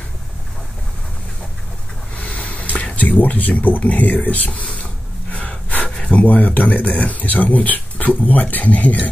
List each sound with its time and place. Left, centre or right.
2.1 s speech: left
5.3 s gasp: left
6.1 s speech: left